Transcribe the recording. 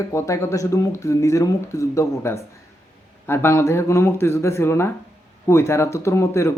কথায় কথায় শুধু মুক্তিযুদ্ধ, নিজের মুক্তিযুদ্ধ ফোটাস। আর বাংলাদেশের কোনো মুক্তিযোদ্ধা ছিল না কই? তারা তো তোর মতো এরকম।